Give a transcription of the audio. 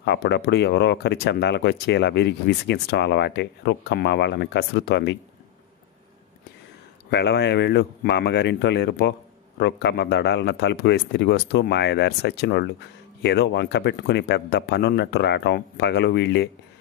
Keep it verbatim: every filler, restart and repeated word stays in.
అప్పుడప్పుడు ఎవరో ఒకరి చందాలకు వచ్చి ఇలా విరిగి విసిగించడం అలవాటే. రుక్కమ్మ వాళ్ళని కసురుతోంది. వెళ్ళవయ్య వెళ్ళు, మామగారింట్లో లేరుపో. రుక్కమ్మ దడాలన తలుపు వేసి తిరిగి వస్తూ మాయదారి సచ్చినోళ్ళు ఏదో వంక పెట్టుకుని పెద్ద పనున్నట్టు రావటం, పగలు వీళ్ళే.